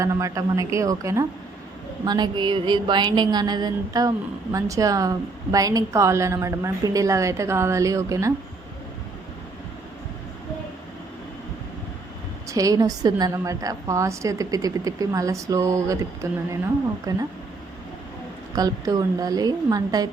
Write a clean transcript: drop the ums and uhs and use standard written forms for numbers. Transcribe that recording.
అనమాట మనకి, ఓకేనా. మనకి ఇది బైండింగ్ అనేది అంతా మంచిగా బైండింగ్ కావాలన్నమాట, మన పిండిలాగా అయితే కావాలి, ఓకేనా. చైన్ వస్తుంది అనమాట. ఫాస్ట్గా తిప్పి తిప్పి తిప్పి మళ్ళీ స్లోగా తిప్పుతున్నా నేను, ఓకేనా. కలుపుతూ ఉండాలి. మంట.